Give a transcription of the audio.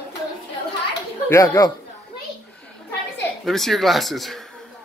Yeah, go. Wait, what time is it? Let me see your glasses.